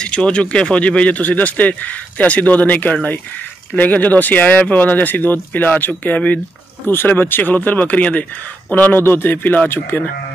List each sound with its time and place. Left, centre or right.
0.0 s speech: centre; by 10.0 s left